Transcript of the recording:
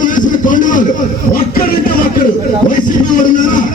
వేసిన కండువాలు ఒక్కడంటే ఒక్కడు వైసీపీ వాడున్నారా?